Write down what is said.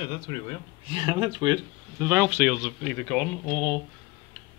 Yeah, that's really weird. Yeah, that's weird. The valve seals have either gone or...